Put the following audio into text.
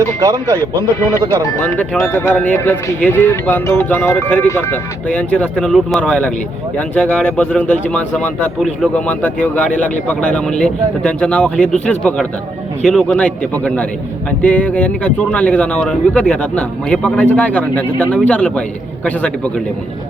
याचं कारण काय आहे? बंद ठेवण्याचं कारण काय? बंद ठेवण्याचं कारण एकच की हे जे बांधव जनावरं खरेदी करतात तर यांची रस्त्यानं लूटमार व्हायला लागली. यांच्या गाड्या बजरंग दलची माणसं मानतात, पोलीस लोक मानतात, हे गाडी लागली पकडायला म्हणले तर त्यांच्या नावाखाली हे दुसरेच पकडतात. हे लोक नाहीत ते पकडणारे. आणि ते यांनी काय चोरून आणले का जनावरं? विकत घेतात ना. मग हे पकडायचं काय कारण त्यांचं? त्यांना विचारलं पाहिजे कशासाठी पकडले म्हणून.